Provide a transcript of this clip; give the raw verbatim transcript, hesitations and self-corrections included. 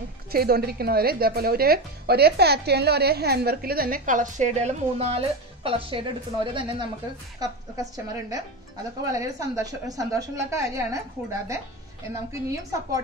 ചെയ്തുകൊണ്ടിരിക്കുന്നവർ ഇതേപോലെ ഒരേ ഒരേ പാറ്റേണിൽ ഒരേ ഹാൻഡ് വർക്കിൽ തന്നെ കളർ ഷെയ്ഡുകൾ മൂന്നാല് കളർ ഷെയ്ഡ് എടുക്കുന്നവർ തന്നെ നമുക്ക് കസ്റ്റമർ ഉണ്ട്. അതൊക്കെ വളരെ സന്തോഷ സന്തോഷമുള്ള കാര്യമാണ്. കൂടാതെ നമുക്ക് ഇനിയും സപ്പോർട്ട്.